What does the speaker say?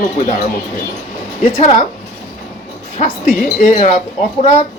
ধারার মধ্যে। এছাড়া শাস্তি অপরাধ।